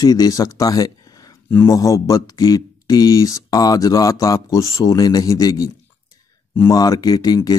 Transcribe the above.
दे सकता है। मोहब्बत की टीस आज रात आपको सोने नहीं देगी। मार्केटिंग के।